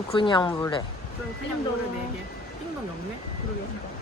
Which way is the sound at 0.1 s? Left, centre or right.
Centre.